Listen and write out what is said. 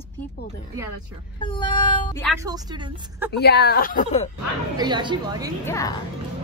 People there. Yeah, that's true. Hello! The actual students. Yeah. Are you actually vlogging? Yeah.